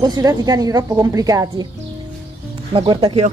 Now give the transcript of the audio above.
Considerati cani troppo complicati. Ma guarda che